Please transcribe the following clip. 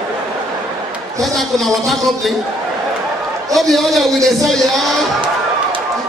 Texaco na water company. No be oil we dey sell here.